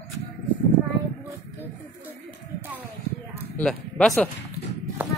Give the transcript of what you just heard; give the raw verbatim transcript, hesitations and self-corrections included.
ले बस।